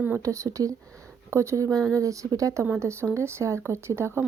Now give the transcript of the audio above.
মটরশুঁটির কচুরি বানানোর রেসিপিটা তোমাদের সঙ্গে শেয়ার করছি। দেখো।